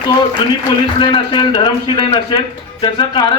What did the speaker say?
तो जुनी police line असेल, धरमशी लाईन असेल, त्याचं कारण.